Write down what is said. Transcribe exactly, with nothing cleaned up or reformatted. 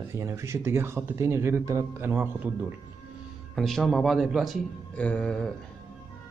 يعني مفيش اتجاه خط تاني غير التلات أنواع خطوط دول. هنشتغل مع بعض دلوقتي. آه.